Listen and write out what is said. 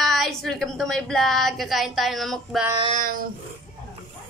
Guys, welcome to my vlog. Kakain tayo ng mukbang.